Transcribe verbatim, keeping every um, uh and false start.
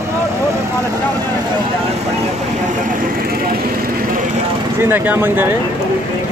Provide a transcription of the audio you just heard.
जी ना क्या मंगते वे?